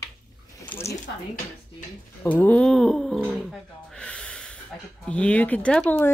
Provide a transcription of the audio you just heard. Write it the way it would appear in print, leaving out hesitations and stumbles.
What do you think, Misty? Ooh. $25. I could probably You could double.